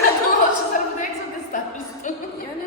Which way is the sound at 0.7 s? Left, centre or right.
Left.